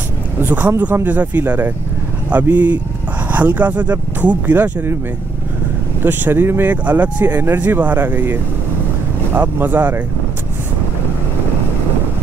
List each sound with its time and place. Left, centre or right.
0.4 s speech: right
6.0 s speech: right